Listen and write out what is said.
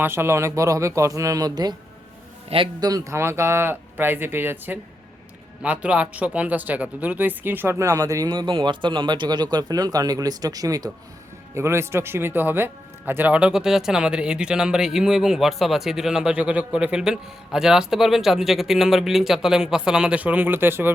মাশাআল্লাহ অনেক বড় হবে, কটনের মধ্যে একদম ধামাকা প্রাইজে পেয়ে যাচ্ছেন মাত্র 850 টাকা। তো দ্রুত স্ক্রিনশট মেরে আমাদের ইমো এবং হোয়াটসঅ্যাপ নাম্বার যোগাযোগ করে ফেলুন, কারণ এগুলো স্টক সীমিত, এগুলো স্টক সীমিত হবে। আর যারা অর্ডার করতে যাচ্ছেন আমাদের এই দুইটা নাম্বারে ইমো এবং হোয়াটসঅ্যাপ আছে, এই দুটো নাম্বারে যোগাযোগ করে ফেলবেন। আর যারা আসতে পারবেন চাঁদনি চকের 3 নম্বর বিল্ডিং, চারতলা এবং পাঁচতলা আমাদের শোরুমগুলোতে এসে।